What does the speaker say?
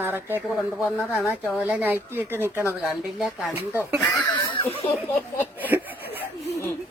കറക്റ്റായിട്ട് കൊണ്ടുവന്നതാണ്. ചോല നൈറ്റിയിട്ട് നിക്കണത് കണ്ടില്ല? കണ്ടോ?